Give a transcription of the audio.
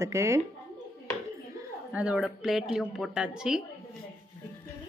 அதுக்கு அதோட பிளேட்லேயும் போட்டாச்சு.